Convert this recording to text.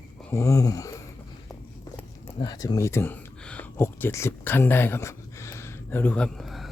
น่าจะมีถึง60-70ขั้นได้ครับ แล้วดูครับ